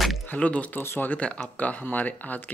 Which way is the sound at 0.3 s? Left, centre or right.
Left.